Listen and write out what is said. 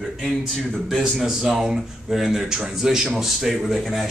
They're into the business zone. They're in their transitional state where they can actually